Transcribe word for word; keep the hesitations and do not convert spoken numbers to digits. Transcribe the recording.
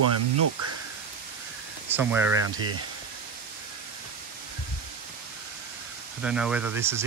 Nook somewhere around here. I don't know whether this is